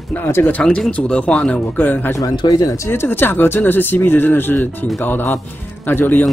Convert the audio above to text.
那这个场景组的话呢，我个人还是蛮推荐的。其实这个价格真的是 CP 值真的是挺高的啊。那就利用。